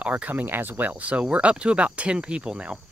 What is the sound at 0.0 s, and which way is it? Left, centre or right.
Speech, right.